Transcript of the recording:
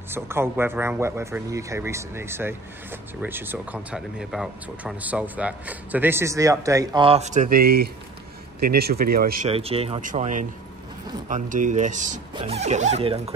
Sort of cold weather and wet weather in the UK recently, so Richard sort of contacted me about sort of trying to solve that. So this is the update after the initial video I showed you. I'll try and undo this and get the video done quickly.